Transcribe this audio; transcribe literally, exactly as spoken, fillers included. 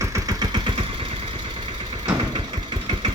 (no speech)